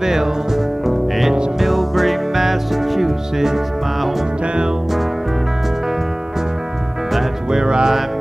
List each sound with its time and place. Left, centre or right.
0.0 s music: centre
7.5 s music: right